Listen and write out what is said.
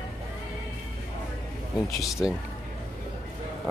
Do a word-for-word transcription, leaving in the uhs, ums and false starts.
Interesting.